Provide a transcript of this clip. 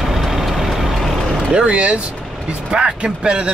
There he is. He's back and better than